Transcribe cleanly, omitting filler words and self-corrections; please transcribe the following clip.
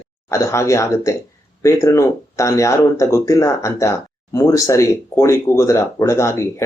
ಅದು ಹಾಗೆ ಆಗುತ್ತೆ. ಪೇತ್ರನು ತಾನು ಯಾರು ಅಂತ ಗೊತ್ತಿಲ್ಲ ಅಂತ 3 ಸಾರಿ ಕೋಳಿ ಕೂಗೋದರ ಒಳಗಾಗಿ.